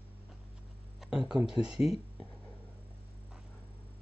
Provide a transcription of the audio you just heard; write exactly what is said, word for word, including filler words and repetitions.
Un comme ceci.